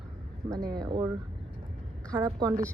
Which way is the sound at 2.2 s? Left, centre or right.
Centre.